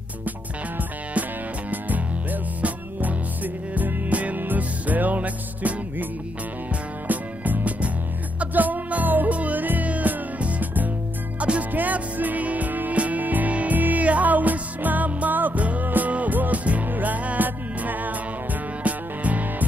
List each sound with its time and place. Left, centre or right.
2.6 s music: right
7.1 s music: right
11.3 s music: right
11.7 s music: right